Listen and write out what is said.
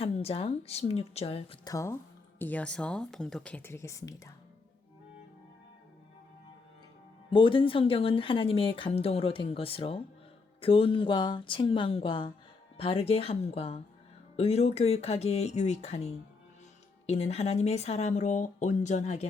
3장 16절부터 이어서 봉독해 드리겠습니다. 모든 성경은 하나님의 감동으로 된 것으로 교훈과 책망과 바르게 함과 의로 교육하기에 유익하니 이는 하나님의 사람으로 온전하게.